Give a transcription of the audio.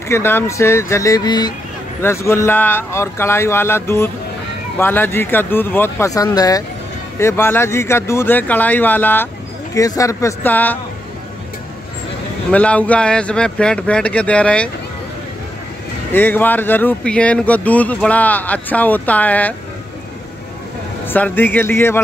के नाम से जलेबी, रसगुल्ला और कढ़ाई वाला दूध, बालाजी का दूध बहुत पसंद है। ये बालाजी का दूध है कढ़ाई वाला, केसर पिस्ता मिला हुआ है इसमें, फेंट फेंट के दे रहे। एक बार ज़रूर पिए इनको, दूध बड़ा अच्छा होता है सर्दी के लिए।